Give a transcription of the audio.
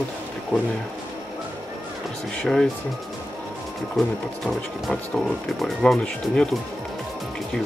Прикольные. Просвещается. Прикольные подставочки под столовые приборы. Главное, что нету никаких.